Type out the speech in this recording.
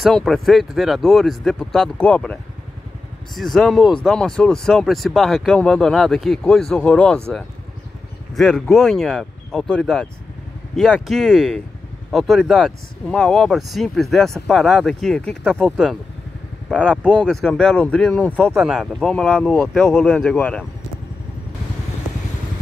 São prefeito, vereadores, deputado cobra. Precisamos dar uma solução para esse barracão abandonado aqui, coisa horrorosa. Vergonha, autoridades. E aqui, autoridades, uma obra simples dessa parada aqui, o que está faltando? Para Arapongas, Cambé, Londrina, não falta nada. Vamos lá no Hotel Rolândia agora.